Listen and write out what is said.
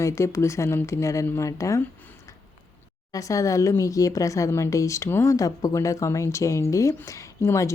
అయితే పులుసు అన్నం తిన్నారనమాట. ప్రసాదాల్లో మీకు ఏ ప్రసాదం అంటే ఇష్టమో తప్పకుండా కామెంట్ చేయండి. ఇంకా మా.